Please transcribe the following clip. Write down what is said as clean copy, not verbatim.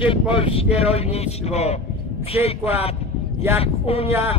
Polskie rolnictwo. Przykład, jak Unia.